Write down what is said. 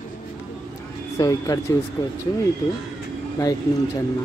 So ఇక్కడ చూసుకోవచ్చు ఇటు బయట నుంచి అన్నమాట.